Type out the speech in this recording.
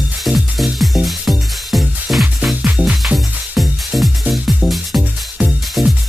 (no speech)